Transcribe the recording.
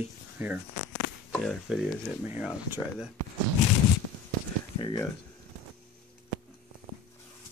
Here, Taylor videos hit me here. I'll try that. Here goes.